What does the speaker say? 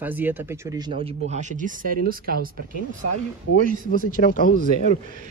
Fazia tapete original de borracha de série nos carros. Pra quem não sabe, hoje se você tirar um carro zero,